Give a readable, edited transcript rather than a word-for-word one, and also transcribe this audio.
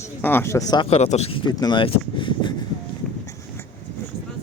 А, ще сакура трошки квітне навіть.